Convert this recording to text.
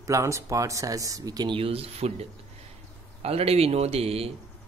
Plants parts as we can use food. Already we know the